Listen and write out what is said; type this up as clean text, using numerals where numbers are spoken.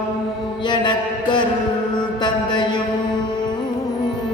எனக்கருள் தந்தையும்.